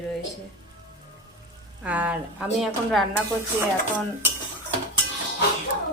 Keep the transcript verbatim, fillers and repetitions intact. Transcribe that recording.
রয়েছে। আর আমি এখন রান্না করছি এখন।